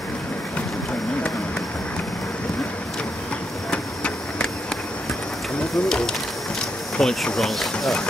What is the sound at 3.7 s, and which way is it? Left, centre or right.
Vehicle, centre.